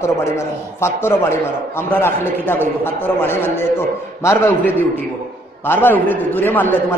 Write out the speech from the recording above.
বাড়ি মারো, ফাত্তর বাড়ি মারো। আমরা রাখলে কিতা কইব? ফাত্তর বাড়ি মারলে তো বারবার উপরে দিয়ে উঠিব, বারবার উপরে দিয়ে, দূরে মারলে তোমার।